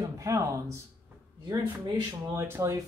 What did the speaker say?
Pounds, your information will only tell you.